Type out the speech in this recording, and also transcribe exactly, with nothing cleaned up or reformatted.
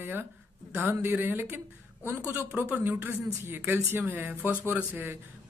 या धान दे रहे हैं, लेकिन उनको जो प्रॉपर न्यूट्रिशन चाहिए, कैल्शियम है, फास्फोरस है।